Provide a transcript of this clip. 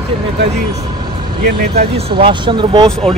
ये नेताजी सुभाष चंद्र बोस।